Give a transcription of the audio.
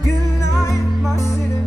Good night, my city.